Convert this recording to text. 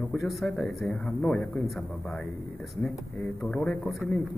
60歳代前半の役員さんの場合ですね、老齢厚生年金。